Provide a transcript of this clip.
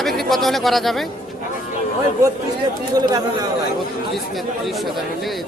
বিক্রি কত হলে করা যাবে? ওই 32-33 হলে বেচা যাবে ভাই। 32-33 হাজার হলে।